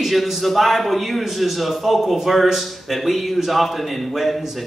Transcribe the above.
Ephesians, the Bible uses a focal verse that we use often in weddings that